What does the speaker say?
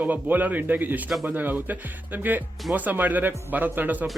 ಒಬ್ಬ ಬೌಲರ್ ಇಂಡಿಯಾಗೆ ಎಕ್ಸ್ಟ್ರಾ ಬಂದಾಗ ಆಗುತ್ತೆ. ನಮಗೆ ಮೋಸ ಮಾಡಿದರೆ ಭಾರತ ತಂಡ ಸ್ವಲ್ಪ.